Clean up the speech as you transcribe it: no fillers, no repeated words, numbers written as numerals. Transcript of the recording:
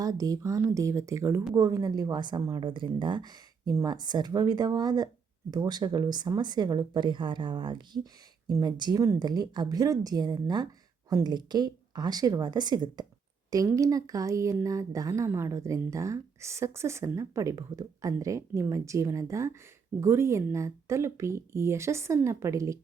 ದೇವಾನುದೇವತೆಗಳು ಗೋವಿನಲ್ಲಿ ವಾಸ ಮಾಡೋದ್ರಿಂದ ನಿಮ್ಮ ಸರ್ವವಿಧವಾದ ದೋಷಗಳು, ಸಮಸ್ಯೆಗಳು ಪರಿಹಾರವಾಗಿ ನಿಮ್ಮ ಜೀವನದಲ್ಲಿ ಅಭಿವೃದ್ಧಿಯನ್ನು ಹೊಂದಲಿಕ್ಕೆ ಆಶೀರ್ವಾದ ಸಿಗುತ್ತೆ. ತೆಂಗಿನಕಾಯಿಯನ್ನು ದಾನ ಮಾಡೋದ್ರಿಂದ ಸಕ್ಸಸ್ಸನ್ನು ಪಡಿಬಹುದು. ಅಂದರೆ ನಿಮ್ಮ ಜೀವನದ ಗುರಿಯನ್ನು ತಲುಪಿ ಯಶಸ್ಸನ್ನು ಪಡಿಲಿಕ್ಕೆ.